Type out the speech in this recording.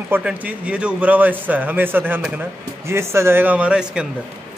Important चीज़, ये जो उभरा हुआ हिस्सा है हमेशा ध्यान रखना, ये हिस्सा जाएगा हमारा इसके अंदर।